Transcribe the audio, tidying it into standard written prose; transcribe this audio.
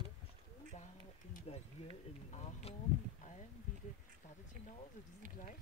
Da in Da hier in Ahorn, Alm, war das genauso, die sind gleich.